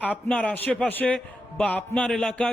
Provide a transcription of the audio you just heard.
আপনার আশেপাশে বা আপনার এলাকায়।